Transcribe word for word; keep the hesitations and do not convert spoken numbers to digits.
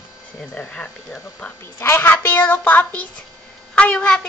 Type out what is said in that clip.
See, they're happy little puppies. Hi, happy little puppies. Are you happy?